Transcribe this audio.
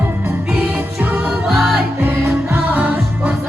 Відчувайте наш.